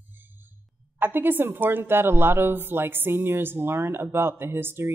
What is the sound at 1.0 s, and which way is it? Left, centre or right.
Speech, right.